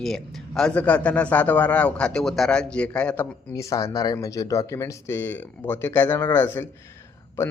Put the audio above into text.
अर्ज करताना 7/12 खाते उतारा, जे काय आता मी सांगणार आहे, म्हणजे डॉक्युमेंट्स, ते बहुतेक काय जणांकडे असेल पण.